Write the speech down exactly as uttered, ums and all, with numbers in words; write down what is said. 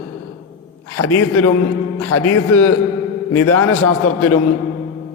ഹദീസിലും ഹദീസ് നിദാനശാസ്ത്രത്തിലും.